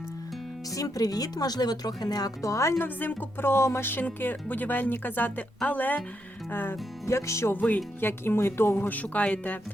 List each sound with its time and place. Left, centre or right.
0.7 s speech: left
2.7 s speech: left
7.0 s music: left
7.5 s speech: left
8.0 s speech: left
8.9 s speech: left